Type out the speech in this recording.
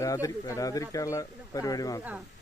വരാതിരിക്കാനുള്ള പരിപാടി മാത്രം.